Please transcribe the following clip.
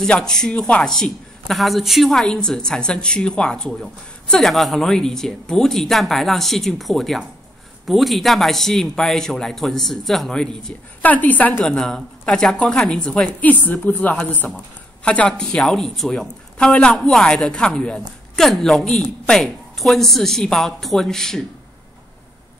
这叫趋化性。那它是趋化因子产生趋化作用，这两个很容易理解。补体蛋白让细菌破掉，补体蛋白吸引白血球来吞噬，这很容易理解。但第三个呢，大家光看名字会一时不知道它是什么，它叫调理作用，它会让外来的抗原更容易被吞噬细胞吞噬。